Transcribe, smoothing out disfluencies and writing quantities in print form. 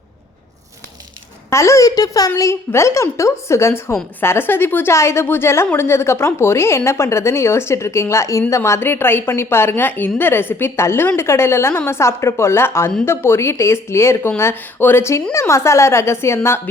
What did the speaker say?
Hello YouTube family, welcome to Sugan's home. Saraswati Puja, ஆயுத பூஜை எல்லாம் முடிஞ்சதுக்கப்புறம் பொரிய என்ன பண்ணுறதுன்னு யோசிச்சுட்டு இருக்கீங்களா? இந்த மாதிரி ட்ரை பண்ணி பாருங்க. இந்த ரெசிபி தள்ளுவண்டு கடையிலலாம் நம்ம சாப்பிட்ருப்போம்ல, அந்த பொரிய டேஸ்ட்லேயே இருக்குங்க. ஒரு சின்ன மசாலா ரகசியம்தான்.